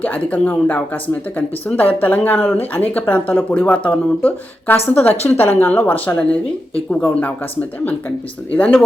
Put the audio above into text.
అధికంగా ఉండే అవకాశం అయితే కనిపిస్తుంది. తెలంగాణలోని అనేక ప్రాంతాల్లో పొడి వాతావరణం ఉంటూ కాస్తంత దక్షిణ తెలంగాణలో వర్షాలు అనేవి ఎక్కువగా ఉండే అవకాశం అయితే మనకు కనిపిస్తుంది. ఇదన్నీ.